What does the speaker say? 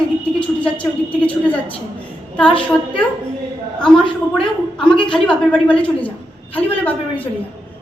এদিক থেকে ছুটে যাচ্ছে, ওদিক থেকে ছুটে যাচ্ছে, তার সত্ত্বেও আমার ওপরেও আমাকে খালি বাপের বাড়ি বলে চলে যা, খালি বলে বাপের বাড়ি চলে যা।